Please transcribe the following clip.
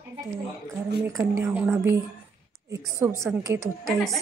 तो घर में कन्या होना भी एक शुभ संकेत होता है।